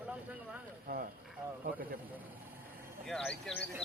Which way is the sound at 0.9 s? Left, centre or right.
Right.